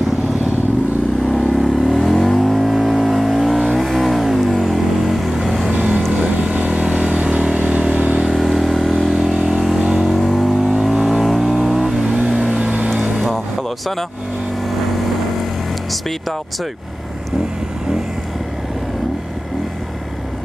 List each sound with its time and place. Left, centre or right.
1.3 s vehicle: centre
6.6 s vehicle: right
8.1 s vehicle: centre
9.5 s vehicle: centre
10.1 s vehicle: centre
13.3 s vehicle: centre